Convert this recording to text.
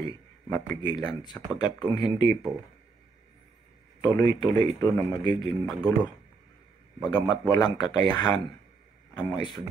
Mapigilan sapagkat kung hindi po, tuloy-tuloy ito na magiging magulo. Bagamat walang kakayahan ang mga estudyante.